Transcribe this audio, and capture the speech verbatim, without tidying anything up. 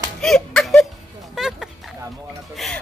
Damo ka na to.